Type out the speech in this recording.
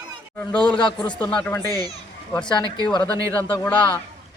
2 రోజులుగా కురుస్తున్నటువంటి వర్షానికి వరద నీరంతా కూడా